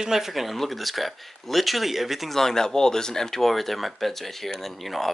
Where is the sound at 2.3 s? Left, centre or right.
Centre.